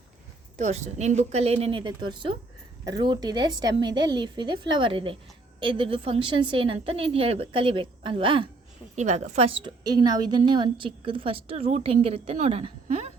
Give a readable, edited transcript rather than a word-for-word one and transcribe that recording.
ತೋರಿಸು, ನಿನ್ನ ಬುಕ್ಕಲ್ಲಿ ಏನೇನಿದೆ ತೋರಿಸು. ರೂಟ್ ಇದೆ, ಸ್ಟೆಮ್ ಇದೆ, ಲೀಫ್ ಇದೆ, ಫ್ಲವರ್ ಇದೆ. ಇದ್ರದ್ದು ಫಂಕ್ಷನ್ಸ್ ಏನಂತ ನೀನು ಹೇಳ್ಬೇಕು, ಕಲಿಬೇಕು ಅಲ್ವಾ? ಇವಾಗ ಫಸ್ಟು ಈಗ ನಾವು ಇದನ್ನೇ ಒಂದು ಚಿಕ್ಕದು ಫಸ್ಟು ರೂಟ್ ಹೆಂಗಿರುತ್ತೆ ನೋಡೋಣ. ಹ್ಞೂ.